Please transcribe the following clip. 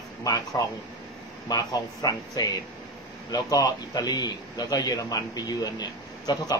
มาครองฝรั่งเศส แล้วก็อิตาลีแล้วก็เยอรมันไปเยือนเนี่ยก็เท่ากับ